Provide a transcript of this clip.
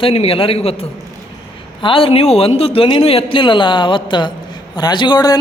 ನಿಮಗೆಲ್ಲರಿಗೂ ಗೊತ್ತದ. ಆದ್ರೆ ನೀವು ಒಂದು ಧ್ವನಿನೂ ಎತ್ತಲಿಲ್ಲಲ್ಲ ಅವತ್ತು. ರಾಜುಗೌಡ್ರೇನು.